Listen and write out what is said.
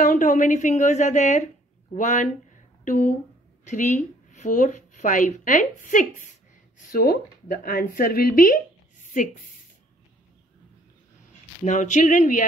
Count how many fingers are there. 1, 2, 3, 4, 5 and 6. So the answer will be 6. Now children, we are